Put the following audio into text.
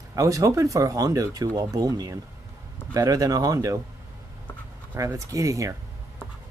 I was hoping for a Hondo to a Boomman. Better than a Hondo. Alright, let's get in here.